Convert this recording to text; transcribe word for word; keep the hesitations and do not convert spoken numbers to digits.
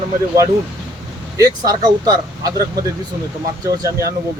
मध्ये वाढवून एकसारखा उतार अद्रकमध्ये दिसून येतो. मागच्या वर्षी आम्ही अनुभव.